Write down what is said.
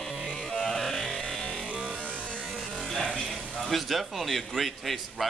It's definitely a great taste right